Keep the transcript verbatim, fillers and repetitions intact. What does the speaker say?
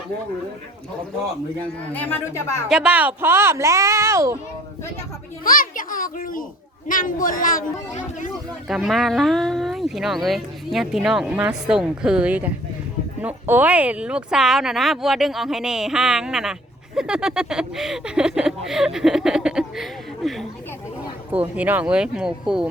พร้อมหรือยัง แม่มาดูเจ้าบ่าว จะบ่าวพร้อมแล้ว พร้อมจะออกลุยนั่งบนหลัง ก็มาหลายพี่น้องเอ้ยญาติพี่น้องมาส่งเคยกะ นุโอ้ย ลูกสาวน่ะนะบัวดึงออกให้แน่ห่างน่ะนะ ผู้พี่น้องเอ้ยหมู่คู่